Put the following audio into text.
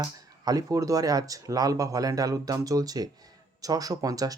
আলিপুরদুয়ারে আজ লাল বা হল্যান্ড আলুর দাম চলছে 650।